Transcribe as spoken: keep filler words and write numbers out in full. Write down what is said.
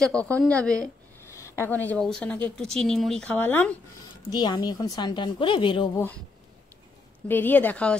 কখন যাবে? এখন এই যে বাবুসোনাকে একটু চিনি মুড়ি খাওয়ালাম, দিয়ে আমি এখন স্নান টান করে বেরোবো, বেরিয়ে দেখা।